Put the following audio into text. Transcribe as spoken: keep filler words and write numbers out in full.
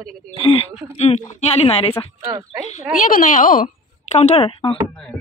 उम्, यहाँ अलि नयाँ रहेछ। यहाँको नयाँ हो काउन्टर। अँ।